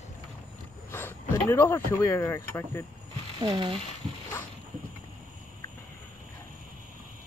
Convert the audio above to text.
The noodles are chewier than I expected.